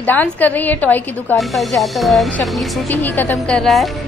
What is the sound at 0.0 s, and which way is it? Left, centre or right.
A woman's voice, centre.